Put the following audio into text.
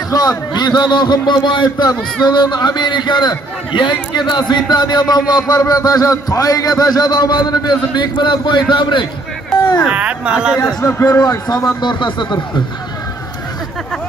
Xon Mitan Oxunboboyevdan Husniddin Amerikani yangi Dasvidaniya nomli otlar bilan tashladi. Toyga tashladi, omadini bersin. Bekmurat boy, tabrik. Aka, yaxshilab ko'rib oling, somonni o'rtasida turibdi.